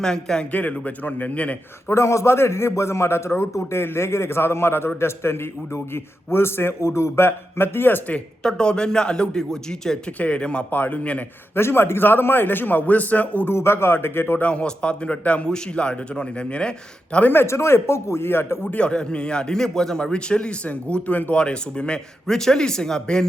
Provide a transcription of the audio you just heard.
မှန်ကန်ခဲ့တယ်လို့ပဲကျွန်တော်အနေနဲ့မြင်တယ်။ Tottenham Hotspur တဲ့ဒီနေ့ပွဲစဉ်မှာဒါကျွန်တော်တို့ total လဲခဲ့တဲ့ကစားသမားဒါကျွန်တော်တို့ Destiny Udogie, Wilson Odobert, Matthias တေတော်တော်များများအလုပ်တွေကိုအကြီးအကျယ်ဖြစ်ခဲ့တဲ့ထဲမှာပါတယ်လို့မြင်တယ်။လက်ရှိမှာဒီကစားသမားတွေလက်ရှိမှာ Wilson Odobert ကတကယ် Tottenham Hotspur တင်တော့တန်ဖိုးရှိလာတယ်လို့ကျွန်တော်အနေနဲ့မြင်တယ်။ဒါပေမဲ့ကျွန်တော်ရဲ့ပုဂ္ဂိုလ်ရေးကတဦးတယောက်တည်းအမြင်ရဒီနေ့ပွဲစဉ်မှာ Richarlison ဂိုးသွင်းသွားတယ်ဆိုပေမဲ့ Richarlison ကဘယ်